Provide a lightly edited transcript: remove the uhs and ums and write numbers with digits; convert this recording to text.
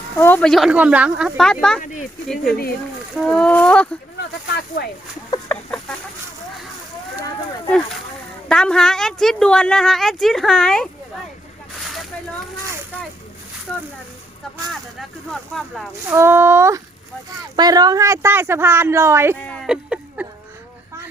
โอ้ไปย้อนความหลังอ่ะไปไป คิดถึง โอ้ ตามหาแอดชิดด่วนนะคะแอดชิดหาย จะไปร้องไห้ใต้ต้นสะพานนะคือทอดความหลัง โอ้ ไปร้องไห้ใต้สะพานลอย